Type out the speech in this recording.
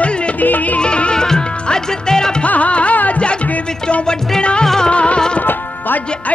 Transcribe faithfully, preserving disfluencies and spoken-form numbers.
بھلدی۔ اج تیرا پھاہا جگ وچوں وڈھنا، بھج۔